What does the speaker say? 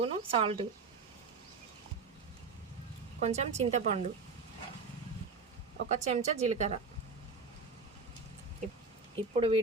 Salt, కొంచెం చింతపండు, ఒక చెంచా జీలకర్ర. ఇప్పుడు.